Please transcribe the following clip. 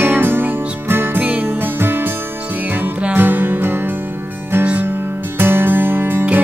En mis pupilas sigue entrando.